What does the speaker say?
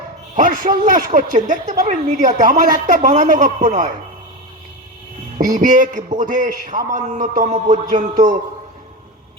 হর্ষোল্লাস করছেন, দেখতে পাবেন মিডিয়াতে, আমার একটা বানানো গপ্প নয়। বিবেক বোধে সামান্যতম পর্যন্ত।